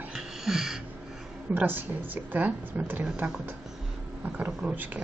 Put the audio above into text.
Браслетик, да? Смотри, вот так вот вокруг ручки.